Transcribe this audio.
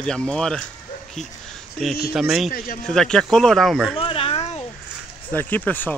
De amora, que tem aqui também. Esse daqui é coloral, amor. Coloral. Esse daqui, pessoal.